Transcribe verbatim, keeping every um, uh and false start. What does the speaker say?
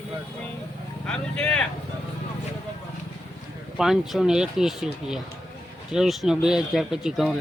પાંચસો ને એકવીસ રૂપિયા, ત્રેવીસ નો બે હજાર પચીસ ઘઉં.